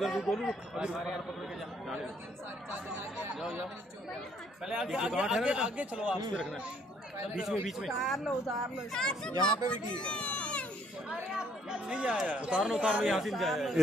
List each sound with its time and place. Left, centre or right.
0.0 s speech: centre
0.4 s speech: centre
0.9 s speech: centre
4.9 s speech: centre
7.3 s speech: centre
8.9 s a child's voice: centre
11.3 s speech: centre
12.6 s speech: centre